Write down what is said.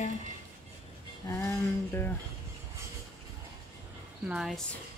And nice.